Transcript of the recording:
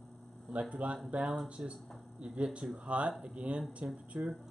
Electrolyte imbalances, you get too hot, again, temperature.